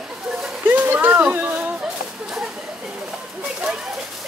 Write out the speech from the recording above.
Wow.